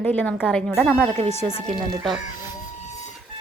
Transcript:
ഇല്ല നമുക്ക് അറിഞ്ഞൂടാ, നമ്മളതൊക്കെ വിശ്വസിക്കുന്നുണ്ട് കേട്ടോ.